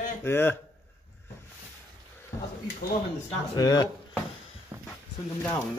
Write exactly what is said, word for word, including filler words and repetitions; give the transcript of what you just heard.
Yeah. That's what you pull on and they start swinging Yeah. up. Swing them down.